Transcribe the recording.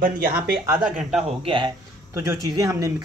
यहाँ पे आधा घंटा हो गया है, तो जो चीज़ें हमने।